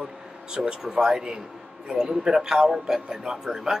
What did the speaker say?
So it's providing, you know, a little bit of power, but not very much.